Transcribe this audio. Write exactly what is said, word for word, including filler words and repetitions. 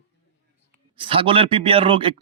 ছাগলের পিপিআর রোগ।